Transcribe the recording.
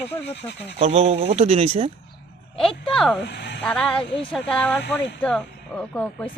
করবো তো। করবো কতদিন হয়েছে? এই তো তারা এই সরকার আওয়ার পরেই তো কইছে।